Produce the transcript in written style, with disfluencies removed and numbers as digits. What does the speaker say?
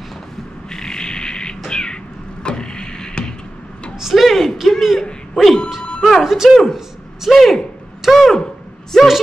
Slave, give me... Wait, where are the tunes? Slave, tune! Yoshi!